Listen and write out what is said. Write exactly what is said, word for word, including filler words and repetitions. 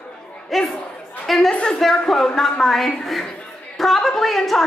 Is, and this is their quote, not mine, probably intoxicated.